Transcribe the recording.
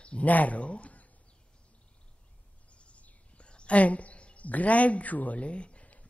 Narrow, and gradually